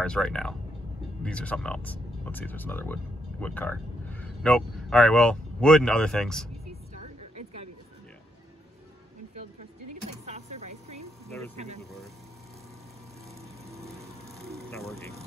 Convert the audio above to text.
Right now. These are something else. Let's see if there's another wood car. Nope. All right, well, wood and other things. You see start? Or it's got to be this one. Yeah. And filled crust. Do you think it's like soft serve ice cream? Never seen this before. It's not working.